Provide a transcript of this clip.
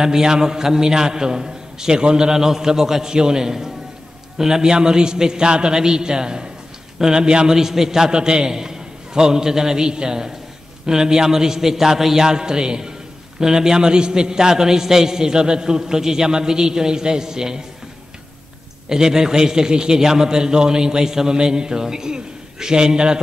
Abbiamo camminato secondo la nostra vocazione, non abbiamo rispettato la vita, non abbiamo rispettato te, fonte della vita, non abbiamo rispettato gli altri, non abbiamo rispettato noi stessi, soprattutto ci siamo avviliti noi stessi. Ed è per questo che chiediamo perdono in questo momento. Scenda la